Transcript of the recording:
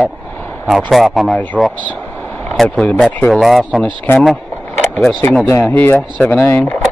I'll try up on those rocks. Hopefully the battery will last on this camera. I've got a signal down here, 17.